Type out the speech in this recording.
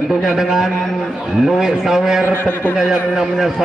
Tentunya dengan Luwik Sawer, tentunya yang namanya.